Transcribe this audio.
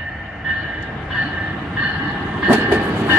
(no speech)